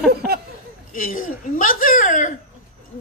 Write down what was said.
Mother!